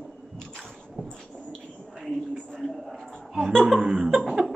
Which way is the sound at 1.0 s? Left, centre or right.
Right.